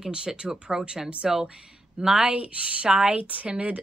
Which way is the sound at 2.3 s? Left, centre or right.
Right.